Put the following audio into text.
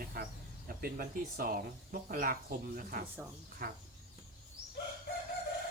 นะครับจะเป็นวันที่2มกราคมนะครับ ที่สอง ครับ